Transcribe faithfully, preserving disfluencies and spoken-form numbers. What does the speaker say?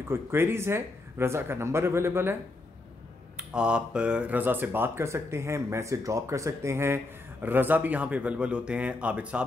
कोई क्वेरीज है, रज़ा का नंबर अवेलेबल है, आप रज़ा से बात कर सकते हैं, मैसेज ड्रॉप कर सकते हैं। रज़ा भी यहाँ पे अवेलेबल होते हैं, आबिद साहब।